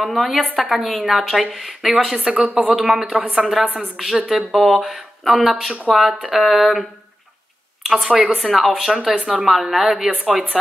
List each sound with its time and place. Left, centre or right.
0.0 s a woman's voice: centre
3.6 s a woman's voice: right
3.9 s a woman's voice: centre
9.2 s a woman's voice: centre